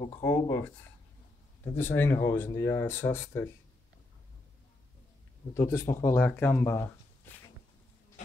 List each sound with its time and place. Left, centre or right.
0.0 s speech: centre
1.8 s speech: centre
5.5 s speech: centre